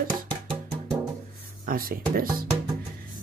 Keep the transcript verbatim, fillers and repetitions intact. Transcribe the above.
Así, ¿ves?